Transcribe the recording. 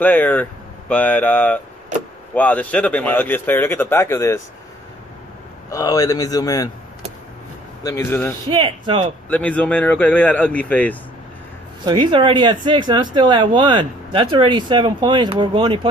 Player, but wow, this should have been my ugliest player. Look at the back of this. Oh wait, let me zoom in. Let me zoom in. Shit. So let me zoom in real quick. Look at that ugly face. So he's already at 6, and I'm still at 1. That's already 7 points. We're going to play.